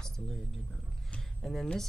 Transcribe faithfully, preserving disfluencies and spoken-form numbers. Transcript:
The lid, you know. And then this.